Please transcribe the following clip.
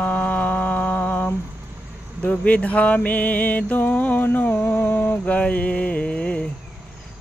दुविधा में दोनों गए।